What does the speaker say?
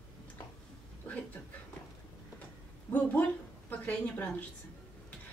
Гэтак. Быў боль па краіне Бранашцы.